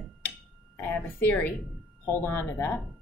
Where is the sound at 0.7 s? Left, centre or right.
Left.